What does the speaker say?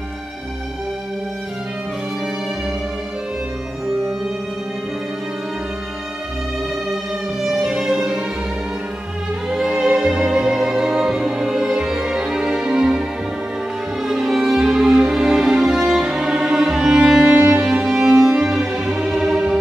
(no speech)